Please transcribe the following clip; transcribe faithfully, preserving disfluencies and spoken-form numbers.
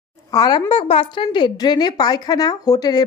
আরামবাগ বাসস্ট্যান্ডে ড্রেনে পায়খানা, হোটেলের।